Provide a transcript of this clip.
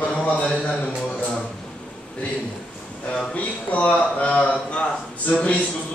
Перемогла на регіональному рівні. Поїхала на всеукраїнську.